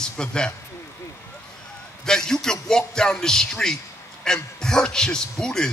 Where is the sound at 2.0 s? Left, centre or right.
Centre.